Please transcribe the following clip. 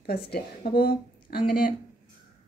First. അപ്പോൾ അങ്ങനെ.